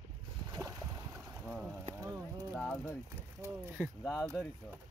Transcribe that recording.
জাল ধরিস, জাল ধরিস।